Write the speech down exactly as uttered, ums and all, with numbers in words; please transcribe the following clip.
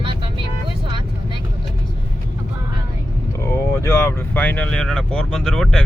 તો જો આપણે ફાઇનલી પોરબંદર વટે.